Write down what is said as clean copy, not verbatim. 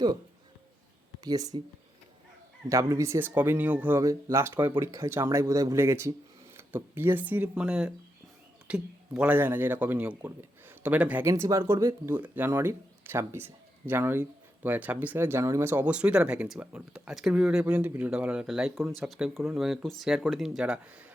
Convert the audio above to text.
তো PSC WBCS কবে নিয়োগ হবে, লাস্ট কবে পরীক্ষা হয়েছে আমরাই বোধহয় ভুলে গেছি। তো পিএসসির মানে ঠিক বলা যায় না যে এটা কবে নিয়োগ করবে, তবে এটা ভ্যাকেন্সি বার করবে জানুয়ারির 26-এ, জানুয়ারি 2026 সালের জানুয়ারি মাসে অবশ্যই তারা ভ্যাকেন্সি বার করবে। তো আজকের ভিডিওটা এই পর্যন্ত। ভিডিওটা ভালো লাগলে লাইক করুন, সাবস্ক্রাইব করুন এবং একটু শেয়ার করে দিন যারা।